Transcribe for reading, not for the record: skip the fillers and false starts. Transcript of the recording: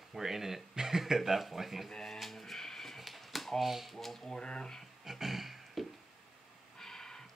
We're in it at that point. And then call World Order.